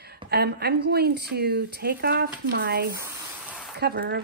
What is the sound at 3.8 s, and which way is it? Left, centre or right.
Speech, right.